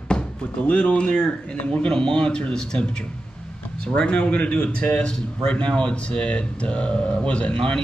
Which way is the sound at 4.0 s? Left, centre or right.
Left.